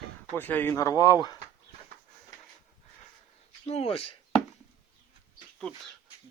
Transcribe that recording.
Ось я її нарвав. Ну ось. Тут.